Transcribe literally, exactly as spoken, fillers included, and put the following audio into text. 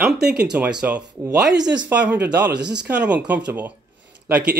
I'm thinking to myself, why is this five hundred dollars? This is kind of uncomfortable. Like,